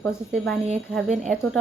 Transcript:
প্রসেসে বানিয়ে খাবেন, এতটা।